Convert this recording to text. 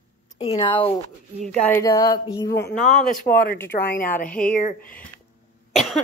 You know, you've got it up. You want all this water to drain out of here.